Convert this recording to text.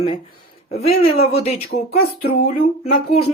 Вилила водичку в каструлю на кожну.